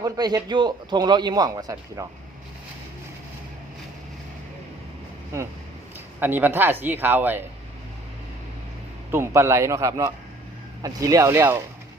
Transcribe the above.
เพิ่นไปเฮ็ดอยู่ทงเราอีม่องว่าซั่นพี่น้อง อันนี้บรรทัดสีขาวไว้ ตุ่มปลาไหลเนาะครับเนาะ อันที่แล้วแล้ว